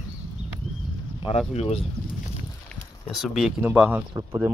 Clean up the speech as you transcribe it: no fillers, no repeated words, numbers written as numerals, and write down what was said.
Maravilhoso. Eu subi aqui no barranco para poder